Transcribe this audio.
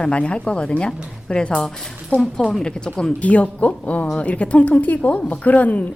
많이 할 거거든요. 그래서 폼폼 이렇게 조금 귀엽고 이렇게 통통 튀고 뭐 그런.